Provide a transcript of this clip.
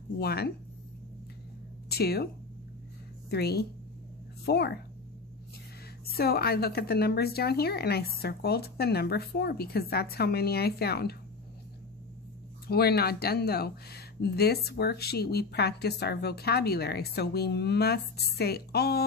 1, 2, 3, 4. So I look at the numbers down here and I circled the number 4 because that's how many I found. We're not done though. This worksheet, we practice our vocabulary, so we must say all